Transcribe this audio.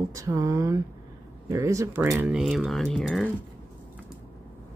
Tone. There is a brand name on here.